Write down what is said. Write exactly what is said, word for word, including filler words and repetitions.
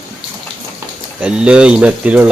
എല്ലാ ഇനത്തിലുള്ള.